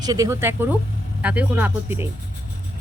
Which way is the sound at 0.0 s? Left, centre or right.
Centre.